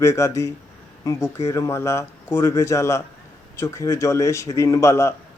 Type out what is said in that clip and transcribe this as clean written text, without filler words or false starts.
কাঁদি, বুকের মালা করবে জ্বালা, চোখের জলে সেদিন বালা।